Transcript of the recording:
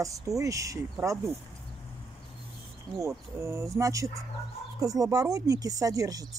Стоящий продукт. Вот, значит, в козлобороднике содержится